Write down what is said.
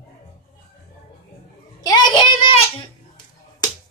Can I keep it?